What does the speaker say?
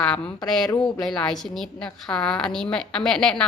มแปรรูปหลาย ๆ ชนิดนะคะ อันนี้แม่แนะนำ